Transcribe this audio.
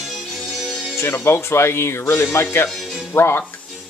It's in a Volkswagen, you can really make that rock.